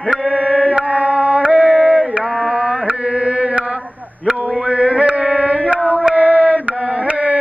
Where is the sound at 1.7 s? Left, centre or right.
Centre.